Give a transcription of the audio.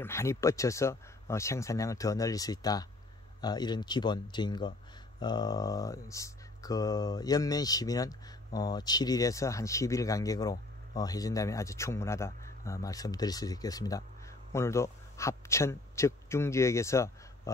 많이 뻗쳐서 생산량을 더 늘릴 수 있다. 이런 기본적인 거. 그 엽면 시비는 7일에서 한 10일 간격으로 해준다면 아주 충분하다 말씀드릴 수 있겠습니다. 오늘도 합천 적중지역에서.